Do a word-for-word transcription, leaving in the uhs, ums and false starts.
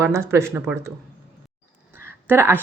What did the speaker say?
सर्वांनाच प्रश्न पडतो. तर.